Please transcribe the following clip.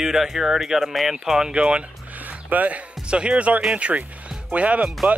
Dude out here already got a man pond going. But so here's our entry. We haven't butt